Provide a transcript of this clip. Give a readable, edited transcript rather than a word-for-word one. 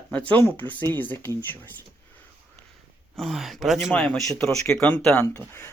На цьому плюси і закінчились. Ой, знімаємо ще трошки контенту.